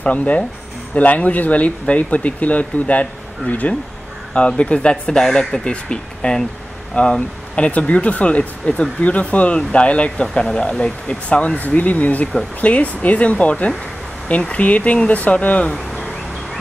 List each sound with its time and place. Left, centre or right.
0.0 s speech: left
10.2 s speech: centre; by 15.7 s left
15.7 s bee: centre